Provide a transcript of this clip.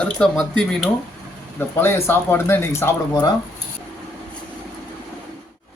வறுத்த மத்தி மீனும் இந்த பழைய சாப்பாடு தான் இன்றைக்கி சாப்பிட போகிறோம்.